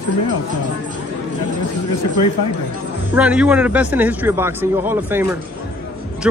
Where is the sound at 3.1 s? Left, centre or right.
Centre.